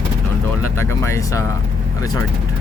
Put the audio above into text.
Dool na ta gamay sa resort.